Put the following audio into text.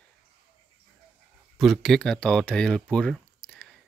Burgek atau dial bur.